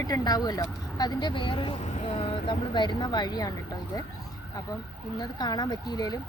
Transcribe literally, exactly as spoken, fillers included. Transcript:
ഉണ്ടാവുമല്ലോ, അതിന്റെ വേറൊരു നമ്മൾ വരുന്ന വഴിയാണ് കേട്ടോ ഇത്. അപ്പം ഇന്നത് കാണാൻ പറ്റിയില്ലേലും.